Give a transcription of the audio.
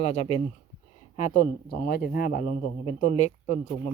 เราจะเป็น5ต้น275 บาทรวมส่งเป็นต้นเล็กต้นสูง